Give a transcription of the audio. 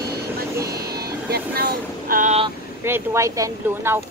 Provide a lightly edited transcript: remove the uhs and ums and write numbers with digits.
Again, just now, red, white, and blue. Now,